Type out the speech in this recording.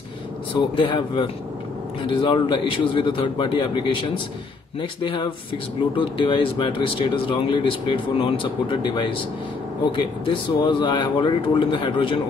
So they have resolved the issues with the third-party applications. Next, they have fixed Bluetooth device battery status wrongly displayed for non-supported device. Okay, this was I have already told in the HydrogenOS.